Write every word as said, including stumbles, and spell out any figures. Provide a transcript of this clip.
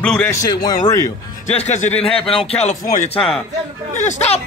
Blue, that shit wasn't real. Just cause it didn't happen on California time. Nigga, stop.